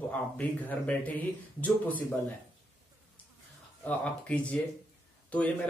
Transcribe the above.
तो आप भी घर बैठे ही जो पॉसिबल है आप कीजिए। तो ये मेरा।